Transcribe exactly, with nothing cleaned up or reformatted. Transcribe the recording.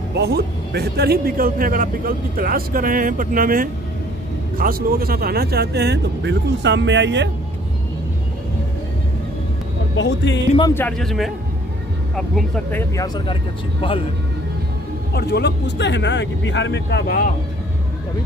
बहुत बेहतर ही विकल्प है। अगर आप विकल्प की तलाश कर रहे हैं पटना में, खास लोगों के साथ आना चाहते हैं तो बिल्कुल शाम में आइए और बहुत ही मिनिमम चार्जेज में आप घूम सकते हैं। बिहार सरकार की अच्छी पहल है। और जो लोग पूछते हैं ना कि बिहार में कब आओ, तो अभी।